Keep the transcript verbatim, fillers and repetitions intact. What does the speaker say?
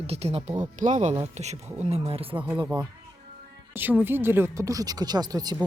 Дитина поплавала, то щоб не мерзла голова. В цьому відділі от подушечки часто ці.